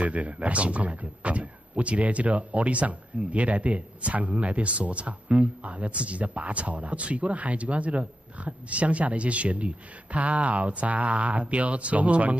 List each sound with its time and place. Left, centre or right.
0.0 s speech: right